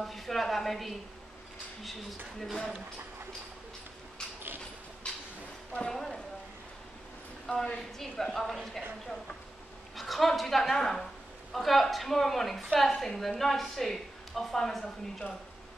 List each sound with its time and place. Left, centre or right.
0.0 s a woman's voice: centre
2.4 s a woman's voice: centre
5.1 s a sound: centre
5.9 s speech: centre
7.5 s a woman's voice: left
8.0 s a woman's voice: centre
9.9 s a woman's voice: centre